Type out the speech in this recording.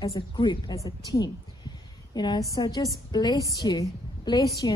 as a group, as a team. You know, so just bless you, bless you.